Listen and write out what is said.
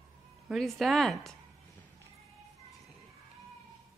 What is that?